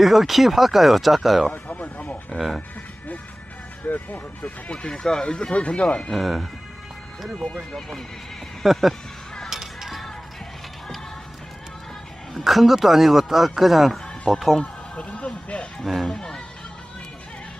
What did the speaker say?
이거 킵 할까요? 짤까요? 아, 담아, 담아. 예. 내 통을 갖고 올 테니까 이거 더 던져놔요. 예. 회를 먹어야지 한번. 큰 것도 아니고 딱 그냥 보통. 그 정도면 돼. 네.